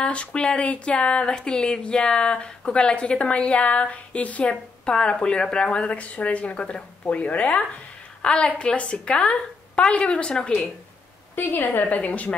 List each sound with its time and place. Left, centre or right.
0.0 s speech: centre
11.3 s speech: left